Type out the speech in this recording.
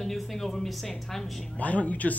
The new thing over me saying time machine. Right? Why don't you just